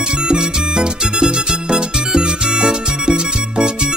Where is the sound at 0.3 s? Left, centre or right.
Right.